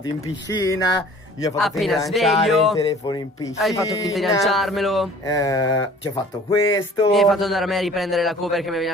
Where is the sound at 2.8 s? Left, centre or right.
Centre.